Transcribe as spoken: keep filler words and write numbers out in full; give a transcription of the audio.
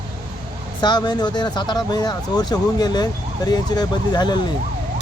सहा महिने होते ना, सात आठ महिने, वर्ष होऊन गेले, तरी यांची काही बदली झालेली नाही.